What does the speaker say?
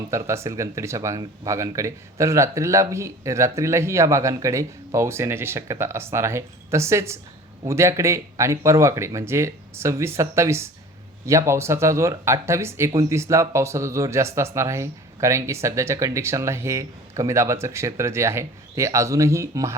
कमतरता असेल गंतडीच्या भागांकडे, तर रात्रीलाही या भागांकडे पाऊस येण्याची शक्यता असणार आहे. तसेच उद्याकडे आणि परवाकडे म्हणजे 26, 27 या पावसाचा जोर, 28, 29ला पावसाचा जोर जास्त असणार आहे, कारण की सध्याच्या कंडिशनला हे कमी दाबाचं क्षेत्र जे आहे ते अजूनही.